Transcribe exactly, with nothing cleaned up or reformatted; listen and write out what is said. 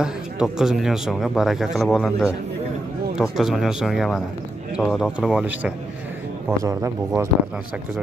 To'qqiz million so'mga baraka qilib olindi. To'qqiz million so'mga mana savdo qilib olishdi. Bozorda bo'g'ozlardan sakkiz.